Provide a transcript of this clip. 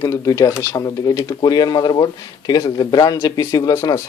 কিন্তু দুইটা আছে সামনের দিকে। এটা একটু কোরিয়ান মাদারবোর্ড, ঠিক আছে? যে ব্র্যান্ড যে পিসিগুলো আছে না,